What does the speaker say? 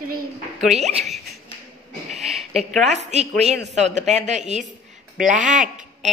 Green. Green? The grass is green, so the panther is black.